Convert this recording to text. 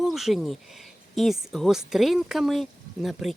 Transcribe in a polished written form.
Із гостринками наприкінці.